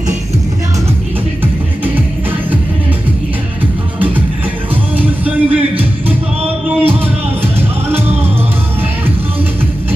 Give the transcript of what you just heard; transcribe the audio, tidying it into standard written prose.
राम संग जपता तुम्हारा सदा नाम।